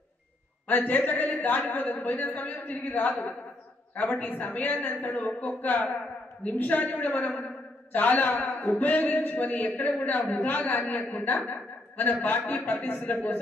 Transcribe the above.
మన చేతకెళ్ళి దాటిపోతుంది, పోయిన సమయం తిరిగి రాదు. కాబట్టి ఈ సమయాన్ని అంతా ఒక్కొక్క నిమిషాన్ని కూడా మనం చాలా ఉపయోగించుకొని ఎక్కడ కూడా వృధా కానియకుండా మన పార్టీ ప్రతిష్టల కోసం.